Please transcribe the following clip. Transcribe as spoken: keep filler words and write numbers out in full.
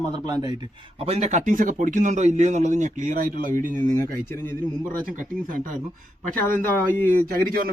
Mother plant ആയിട്ട്. അപ്പോൾ ഇതിന്റെ കട്ടിങ്സ് ഒക്കെ പൊടിക്കുന്നുണ്ടോ ഇല്ലയോ എന്നുള്ളത് ഞാൻ ക്ലിയർ ആയിട്ടുള്ള വീഡിയോ ഞാൻ നിങ്ങൾക്ക് അയച്ചു തരാം. ഞാൻ ഇതിന് മുമ്പ് പ്രാവശ്യം കട്ടിങ്സ് നട്ടായിരുന്നു. പക്ഷേ അതെന്താ ഈ ചകിരിച്ചോറിന്.